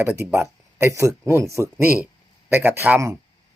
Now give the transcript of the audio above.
ปฏิบัติ ไปฝึกนู่นฝึกนี่ ไปกระทำ